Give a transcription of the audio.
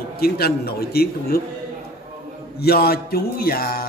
Chiến tranh nội chiến trong nước do chú và.